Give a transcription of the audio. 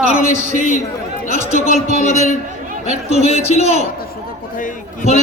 কারণে সেই রাষ্ট্রকল্প আমাদের ব্যর্থ হয়েছিল। ফলে।